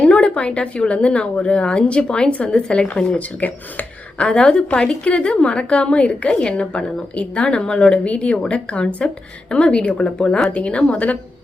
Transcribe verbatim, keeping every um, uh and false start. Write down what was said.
என்னோட point of வியூலேருந்து நான் ஒரு அஞ்சு பாயிண்ட்ஸ் வந்து செலக்ட் பண்ணி வச்சுருக்கேன். அதாவது படிக்கிறது மறக்காமல் இருக்க என்ன பண்ணணும், இதுதான் நம்மளோட வீடியோவோட கான்செப்ட். நம்ம வீடியோக்குள்ளே போகலாம். பார்த்தீங்கன்னா முதல்ல.